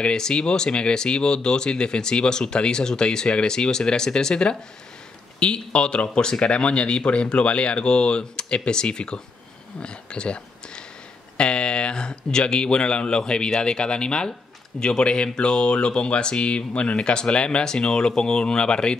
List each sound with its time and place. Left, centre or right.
0.0 s speech: centre